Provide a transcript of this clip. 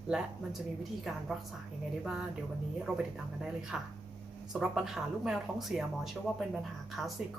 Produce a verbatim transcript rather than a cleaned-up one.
และมันจะมีวิธีการรักษายังไงได้บ้าง เดี๋ยววันนี้เราไปติดตามกันได้เลยค่ะ สำหรับปัญหาลูกแมวท้องเสียหมอเชื่อว่าเป็นปัญหาคลาสสิก